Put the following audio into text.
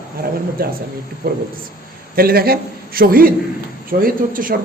হারামের মধ্যে আছে, আমি একটু পরে বলতেছি। তাহলে দেখেন শহীদ, শহীদ হচ্ছে।